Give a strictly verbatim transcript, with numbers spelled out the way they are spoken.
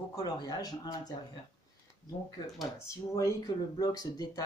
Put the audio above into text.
Vos coloriages à l'intérieur. Donc euh, voilà, si vous voyez que le bloc se détache,